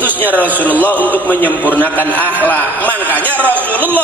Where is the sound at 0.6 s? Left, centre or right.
Left.